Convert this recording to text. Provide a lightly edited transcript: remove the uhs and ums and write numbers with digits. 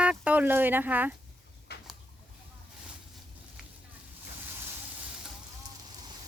กต้นเลยนะคะ